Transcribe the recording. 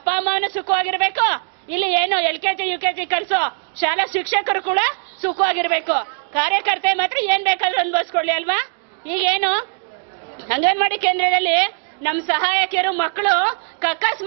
ಅಪ್ಪ ಅಮ್ಮನೂ ಸುಖವಾಗಿರ್ಬೇಕು. ಇಲ್ಲಿ ಏನು LKG UKG ಕಲ್ಸೋ ಶಾಲಾ ಶಿಕ್ಷಕರು ಕೂಡ ಸುಖವಾಗಿರ್ಬೇಕು. ಕಾರ್ಯಕರ್ತೆ ಮಾತ್ರ ಏನ್ ಬೇಕಾದ್ರೂ ಅನ್ಭವಿಸ್ಕೊಳ್ಳಿ ಅಲ್ವಾ? ಈಗೇನು ಅಂಗನವಾಡಿ ಕೇಂದ್ರದಲ್ಲಿ ನಮ್ಮ ಸಹಾಯಕಿಯರು ಮಕ್ಕಳು ಕಕ್ಕಸ್.